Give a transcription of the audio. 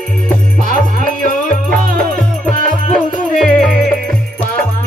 पापियों को पापों से।